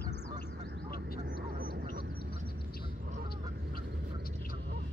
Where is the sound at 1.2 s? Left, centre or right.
Right.